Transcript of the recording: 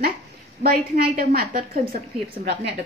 ណា3ថ្ងៃទៅមួយអាទិត្យឃើញប្រសិទ្ធភាពសម្រាប់អ្នកដែល។